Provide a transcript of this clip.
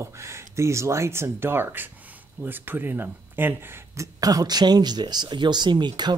These lights and darks, let's put in them. And I'll change this. You'll see me cover.